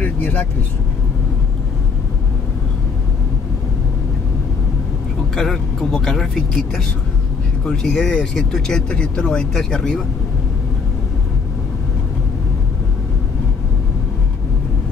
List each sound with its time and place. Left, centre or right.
0.0 s vehicle: left
5.3 s speech: centre